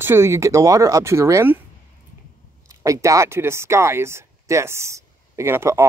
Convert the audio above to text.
Sure you get the water up to the rim, like that, to disguise this. You're gonna put